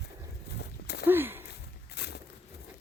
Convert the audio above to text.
Ay.